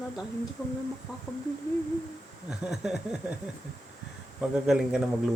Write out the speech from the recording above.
Na hindi kami makakabili. Magagaling ka na magluto.